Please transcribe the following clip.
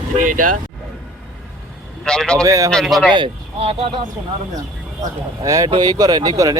এটা হবে এখন হবে। হ্যাঁ, একটু ই করেন, ই করেন।